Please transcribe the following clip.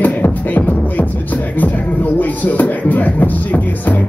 Ain't no way to check me, no way to wreck me. Shit gets hectic.